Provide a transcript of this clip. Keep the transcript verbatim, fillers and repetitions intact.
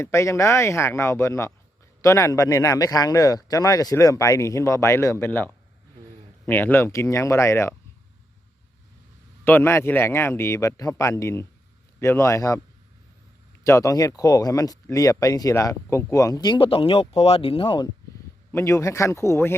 ไปจังได้หากเน่าเบิดเนาะตัวนั้นบัดนี้น้ำไปค้างเด้อจักหน้อยก็สิเริ่มไปนี่เห็นบ่ใบเริ่มเป็นแล้ว เนี่ยเริ่มกินหยังบ่ได้แล้ว ต้นไม้ที่แรกงามดีบัดเฮาปั้นดิน เรียบร้อยครับ เจ้าต้องเฮ็ดโคกให้มันเรียบไปจังซี่ล่ะกว้างๆจริงบ่ต้องยกเพราะว่าดินเฮา มันอยู่แค่คันคู่บ่แฮ